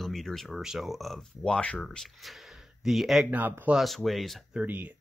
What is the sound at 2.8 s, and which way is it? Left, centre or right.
Speech, centre.